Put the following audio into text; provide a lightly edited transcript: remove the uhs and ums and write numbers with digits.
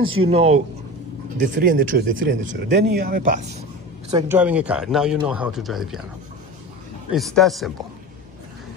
Once you know the three and the two, the three and the two, then you have a path. It's like driving a car. Now you know how to drive the piano. It's that simple.